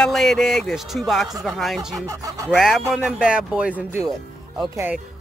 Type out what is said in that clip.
Lay an egg, there's two boxes behind you. Grab one of them bad boys and do it. Okay.